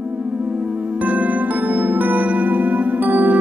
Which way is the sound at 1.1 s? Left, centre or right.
Right.